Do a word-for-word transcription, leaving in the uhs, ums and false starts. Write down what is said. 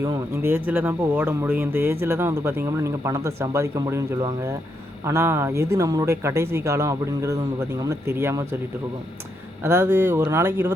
இந்த ஏஜில் தான் இப்போ ஓட முடியும், இந்த ஏஜில் தான் வந்து பார்த்திங்க அப்படின்னா நீங்கள் பணத்தை சம்பாதிக்க முடியும்னு சொல்லுவாங்க. ஆனால் எது நம்மளுடைய கடைசி காலம் அப்படிங்கிறது வந்து பார்த்திங்க அப்படின்னா தெரியாமல் சொல்லிகிட்டு இருக்கோம். அதாவது ஒரு நாளைக்கு இருபத்.